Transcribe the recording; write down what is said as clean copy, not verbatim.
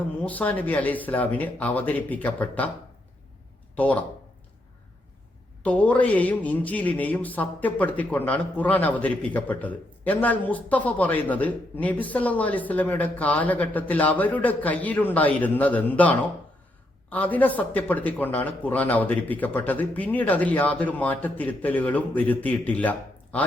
മൂസാ നബി അലൈഹി ഇസ്ലാമിന് അവതരിപ്പിക്കപ്പെട്ട തോറയെയും ഇഞ്ചീലിനെയും സത്യപ്പെടുത്തിക്കൊണ്ടാണ് ഖുർആൻ അവതരിപ്പിക്കപ്പെട്ടത്. എന്നാൽ മുസ്തഫ പറയുന്നത് നബി സല്ലല്ലാഹു അലൈഹി വസല്ലമയുടെ കാലഘട്ടത്തിൽ അവരുടെ കയ്യിലുണ്ടായിരുന്നത് എന്താണോ അതിനെ സത്യപ്പെടുത്തിക്കൊണ്ടാണ് ഖുർആൻ അവതരിപ്പിക്കപ്പെട്ടത്. പിന്നീട് അതിൽ യാതൊരു മാറ്റത്തിരുത്തലുകളും വരുത്തിയിട്ടില്ല. ആ